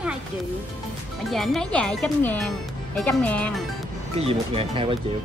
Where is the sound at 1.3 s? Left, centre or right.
Centre.